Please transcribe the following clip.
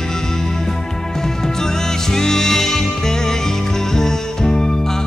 追寻那一刻。